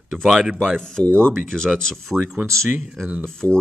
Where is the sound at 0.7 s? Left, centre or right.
Centre.